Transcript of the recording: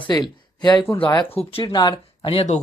असेल. हे ऐकून राया खूप चिडणार आणि या दोघांना.